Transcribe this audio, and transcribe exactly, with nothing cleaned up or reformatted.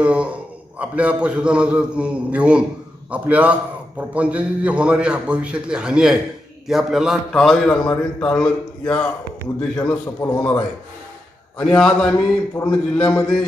आपल्या पशुधनाचं घेऊन आपल्या प्रपंचाची जी होणारी भविष्यातली हानी आहे ती आपल्याला टाळावी लागणार आहे, टाळणं या उद्देशानं सफल होणार आहे. आणि आज आम्ही पूर्ण जिल्ह्यामध्ये.